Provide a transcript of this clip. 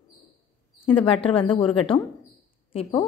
இந்த பட்டர் வந்து உருகட்டும். இப்போது